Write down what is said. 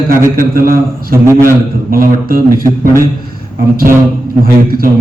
कार्यकर्त्याला संधी मिळाली तर मला वाटतं निश्चितपणे आमचा महायुतीचा.